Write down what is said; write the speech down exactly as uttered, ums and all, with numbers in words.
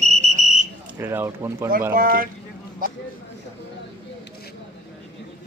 Raider out, one point Baramati.